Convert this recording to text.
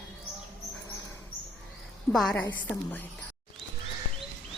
12 स्तंभ आहेत.